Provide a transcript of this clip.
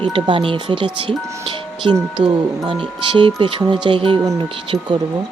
এটা বানিয়ে ফেলেছি, কিন্তু মানে সেই পেছনের জায়গায় অন্য কিছু করব।